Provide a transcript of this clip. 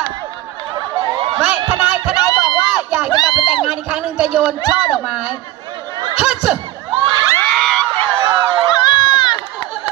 ไม่ทนายบอกว่าอยากจะกลับไปแต่งงานอีกครั้งหนึ่งจะโยนช่อดอกไม้ เฮ้ย